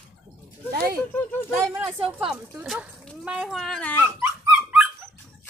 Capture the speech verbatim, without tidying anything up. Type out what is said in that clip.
Đây, đây mới là siêu phẩm tứ túc mai hoa này.